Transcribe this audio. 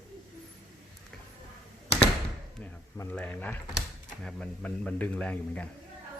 เนี่ยครับมันแรงนะครับมันดึงแรงอยู่เหมือนกัน